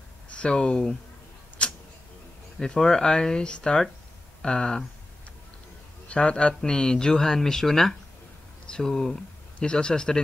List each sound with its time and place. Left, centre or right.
0.3 s speech: centre
1.6 s tick-tock: centre
2.6 s speech: centre
6.0 s speech: centre